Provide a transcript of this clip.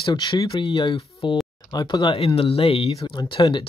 Steel tube 304. I put that in the lathe and turned it.